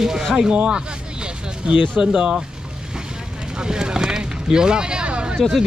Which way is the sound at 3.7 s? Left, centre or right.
Centre.